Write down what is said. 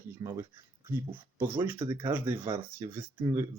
Małych klipów. Pozwolisz wtedy każdej warstwie.